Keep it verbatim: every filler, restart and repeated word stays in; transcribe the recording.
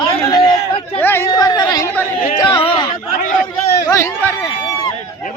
ಏ, ಹಿಂದ್ ಬರ್ರಿ, ಹಿಂದ್ ಬರ್ರಿ, ಕಿಚ್ಚ. ಓ, ಹಿಂದ್ ಬರ್ರಿ.